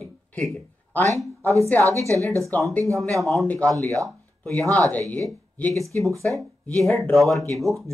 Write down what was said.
ठीक है, आए अब इससे आगे चलें। डिस्काउंटिंग हमने अमाउंट निकाल लिया, तो यहां आ जाइए। ये किसकी बुक्स है? ये है ड्रॉवर की बुक्स।